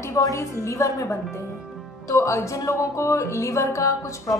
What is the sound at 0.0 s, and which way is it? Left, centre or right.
A woman's voice, left.